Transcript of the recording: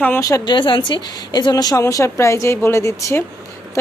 সমস্যার ড্রেস আনছি, এই জন্য সমস্যার প্রাইজেই বলে দিচ্ছি। তো।